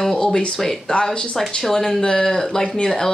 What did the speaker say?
And we'll all be sweet. I was just like chilling in the, like near the